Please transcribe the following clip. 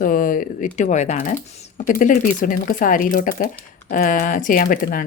വിറ്റ് പോയതാണ്. അപ്പോൾ ഇതിലൊരു പീസ് ഉണ്ട്, നമുക്ക് സാരിയിലോട്ടൊക്കെ ചെയ്യാൻ പറ്റുന്നതാണ്.